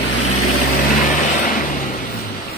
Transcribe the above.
(no speech)